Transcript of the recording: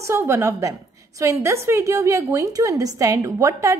Also one of them. So in this video, we are going to understand what are